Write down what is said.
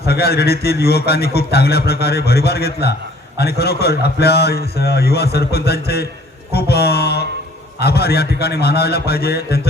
सगळ्या रेडीतील युवकांनी खूप चांगल्या प्रकारे भरीभार घेतला आणि खरोखर आपल्या युवा सरपंचांचे खूप आभार या ठिकाणी मानायला पाहिजे. त्यांचं.